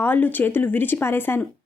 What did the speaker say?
కాళ్ళు చేతులు విరిచి పారేశాను.